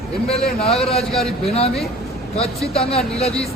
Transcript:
MLA Nagaraj గారి బెనామీ ఖచ్చితంగా నిలదీసి.